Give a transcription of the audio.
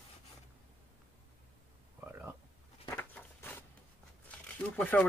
Voilà. Si vous préférez.